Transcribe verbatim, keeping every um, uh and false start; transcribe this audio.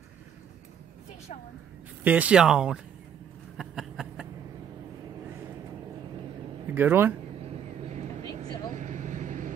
Fish on. Fish on. A good one? I think so.